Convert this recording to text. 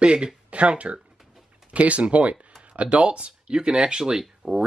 big counter. Case in point, adults, you can actually